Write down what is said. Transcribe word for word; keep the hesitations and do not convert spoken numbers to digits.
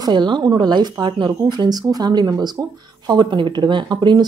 எல்லாம் உன்னோட லைஃப் பார்ட்னருக்கும் ஃப்ரெண்ட்ஸ்க்கும் ஃபேமிலி மெம்பர்ஸ்க்கும் ஃபார்வர்ட் பண்ணி விட்டுடுவேன் அப்படின்னு.